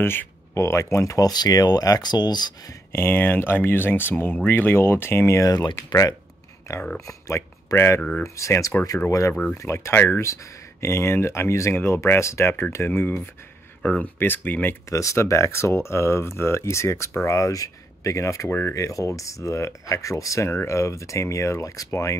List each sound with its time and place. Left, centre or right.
0.0 s speech: left
2.9 s speech: left
5.4 s speech: left
6.7 s speech: left
9.3 s speech: centre
9.6 s speech: left
13.8 s speech: centre
14.1 s speech: left
14.9 s speech: left